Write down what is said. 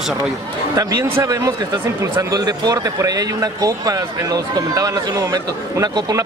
Desarrollo. También sabemos que estás impulsando el deporte, por ahí hay una copa, nos comentaban hace unos momentos, una copa, una